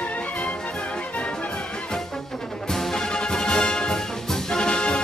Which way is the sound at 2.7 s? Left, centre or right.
Centre.